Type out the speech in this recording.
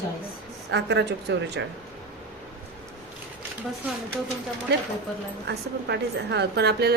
11 चौक 44. बस ना, तो तुमचा मोठा पेपर लागेल. असं पण पाठायचं. हां, पण आपल्याला.